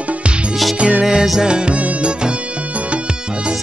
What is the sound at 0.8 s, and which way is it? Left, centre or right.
Music, right.